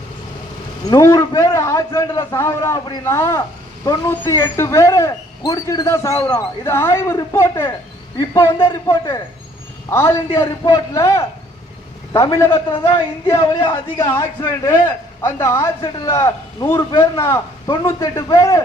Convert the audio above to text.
100 பேர் ஆக்சிடென்ட்ல சாவுறான் அப்படின்னா 98 பேர் குடிச்சிட்டு தான் சாவுறான். இது ஆய்வு ரிப்போர்ட். இப்ப வந்த ரிப்போர்ட், ஆல் இந்தியா ரிப்போர்ட்ல தமிழகத்துல தான் இந்தியாவிலேயே அதிக ஆக்சிடென்ட். அந்த ஆக்சிடென்ட்ல 100 பேர்னா 98 பேர்.